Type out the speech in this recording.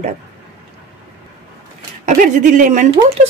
अगर यदि लेमन हो तो।